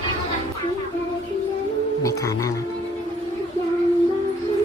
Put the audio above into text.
แม่ค้าน่ารัก